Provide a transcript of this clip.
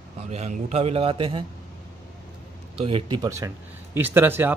और यहाँ अंगूठा भी लगाते हैं तो 80%। इस तरह से आप।